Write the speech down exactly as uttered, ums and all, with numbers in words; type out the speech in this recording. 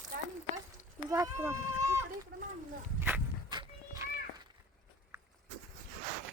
जातो. इकडे इकडे.